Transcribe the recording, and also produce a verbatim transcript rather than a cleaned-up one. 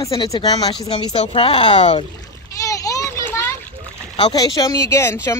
Send it to Grandma. She's gonna be so proud. And, and me, Mom. Okay, show me again. Show me.